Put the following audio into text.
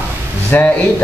زائد.